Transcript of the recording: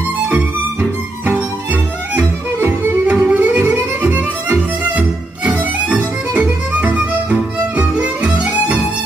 (no speech)